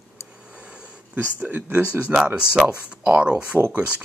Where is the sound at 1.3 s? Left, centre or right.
Right.